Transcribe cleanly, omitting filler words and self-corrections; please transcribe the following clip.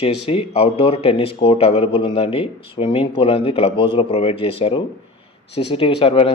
వచ్చేసి outdoor tennis court available ఉందండి. Swimming pool అనేది క్లబ్ హౌస్లో ప్రొవైడ్ చేశారు. CCTV surveillance.